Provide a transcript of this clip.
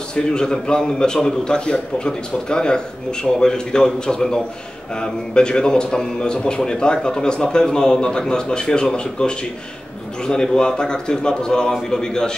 Stwierdził, że ten plan meczowy był taki jak w poprzednich spotkaniach. Muszą obejrzeć wideo i wówczas będzie wiadomo, co poszło nie tak. Natomiast na pewno na świeżo, na szybkości drużyna nie była tak aktywna, pozwalała Anwilowi grać.